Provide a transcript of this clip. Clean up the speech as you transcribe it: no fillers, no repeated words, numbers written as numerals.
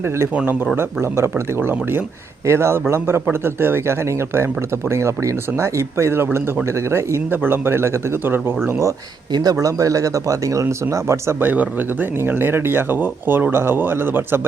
Telephone நம்பரோட விளம்பரப்படுத்திக் கொள்ள முடியும். ஏதாவது விளம்பரப்படுத்தல் தேவைக்காக நீங்கள் பயன்படுத்த போகிறீங்க அப்படின்னு சொன்னால் இப்போ இதில் விழுந்து கொண்டிருக்கிற இந்த விளம்பர இலக்கத்துக்கு தொடர்பு கொள்ளுங்க. இந்த விளம்பர இலக்கத்தை பார்த்தீங்கன்னு சொன்னால் வாட்ஸ்அப் வைபர் இருக்குது. நீங்கள் நேரடியாகவோ கோலூடாகவோ அல்லது வாட்ஸ்அப்.